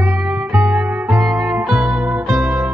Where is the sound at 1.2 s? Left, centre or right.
Centre.